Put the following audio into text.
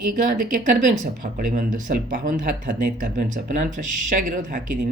ಈಗ ಅದಕ್ಕೆ ಕರ್ಬೇವಿನ ಸೊಪ್ಪು ಹಾಕ್ಕೊಳ್ಳಿ, ಒಂದು ಸ್ವಲ್ಪ, ಒಂದು 10-15 ಕರ್ಬೇವಿನ ಸೊಪ್ಪು. ನಾನು ಫ್ರೆಶ್ ಆಗಿರೋದು ಹಾಕಿದ್ದೀನಿ.